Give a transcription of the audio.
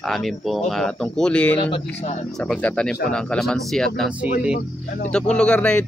Aming pong tungkulin sa pagtatanim po ng kalamansi at ng sili. Ito pong lugar na ito.